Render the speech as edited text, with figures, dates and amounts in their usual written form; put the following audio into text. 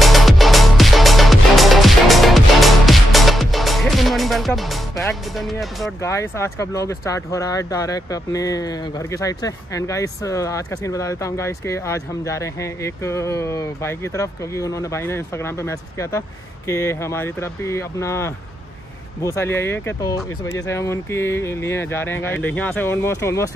Hey good morning, welcome back with the new episode guys. आज का blog start हो रहा है डायरेक्ट अपने घर की साइड से। एंड गाइस आज का सीन बता देता हूँ गाइस कि आज हम जा रहे हैं एक भाई की तरफ, क्योंकि उन्होंने भाई ने इंस्टाग्राम पे मैसेज किया था कि हमारी तरफ भी अपना भूसा लिया है कि, तो इस वजह से हम उनके लिए जा रहे हैं गाइस। यहाँ से ऑलमोस्ट।